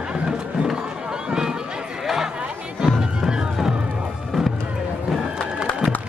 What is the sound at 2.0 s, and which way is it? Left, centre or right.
Chatter, centre.